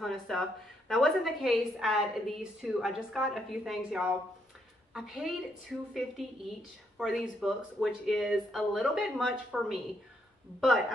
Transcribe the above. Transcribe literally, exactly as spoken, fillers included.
Ton of stuff. That wasn't the case at these two. I just got a few things, y'all. I paid two fifty each for these books, which is a little bit much for me, but